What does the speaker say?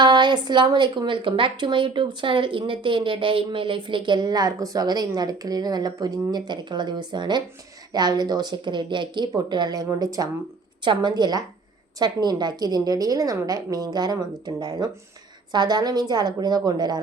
Hi, അസ്സലാമു അലൈക്കും. Welcome back to my YouTube channel. ഇന്നത്തെ എന്റെ day in my ലൈഫിലേക്ക് എല്ലാവർക്കും സ്വാഗതം. ഇന്ന് അടുക്കളയിൽ നല്ല പൊരിഞ്ഞ തിരക്കുള്ള ദിവസമാണ്. രാവിലെ ദോശയ്ക്ക് റെഡിയാക്കി പൊട്ടുകടലയും കൊണ്ട് ചമ്മന്തിയല്ല ചട്നി ഉണ്ടാക്കി. ഇതിന്റെ ഇടയിൽ നമ്മുടെ മീൻകാരൻ വന്നിട്ടുണ്ടായിരുന്നു. സാധാരണ മീൻ ചാലക്കുടിയിൽ നിന്നാണ് കൊണ്ടുവരാറ്.